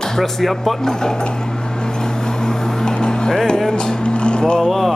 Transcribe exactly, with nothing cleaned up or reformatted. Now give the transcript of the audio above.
Press the up button, and voila.